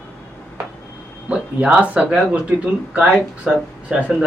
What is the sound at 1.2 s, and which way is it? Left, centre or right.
Speech, centre.